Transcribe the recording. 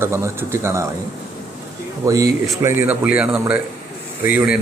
വന്ന് ചുറ്റി കാണാൻ ഇറങ്ങി. അപ്പോൾ ഈ എക്സ്പ്ലെയിൻ ചെയ്യുന്ന പുള്ളിയാണ് നമ്മുടെ റീയൂണിയൻ.